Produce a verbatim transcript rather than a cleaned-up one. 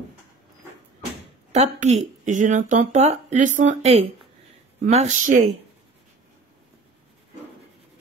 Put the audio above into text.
Tapis, je n'entends pas le son E. Marcher.